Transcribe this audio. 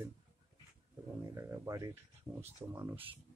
এবং এলাকার বাড়ির সমস্ত মানুষ।